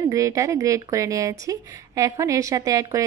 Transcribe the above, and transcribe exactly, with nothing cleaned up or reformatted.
গ্রেটারে great করে নিয়েছি। এখন এর সাথে অ্যাড করে।